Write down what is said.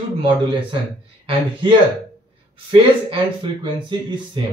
Modulation, and here phase and frequency is same.